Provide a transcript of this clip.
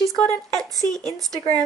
She's got an Etsy, Instagram,